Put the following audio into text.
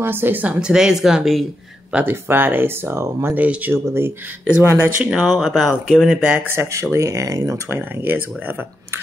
Want to say something. Today is going to be about the Friday, so Monday is Jubilee. Just want to let you know about giving it back sexually and, you know, 29 years or whatever.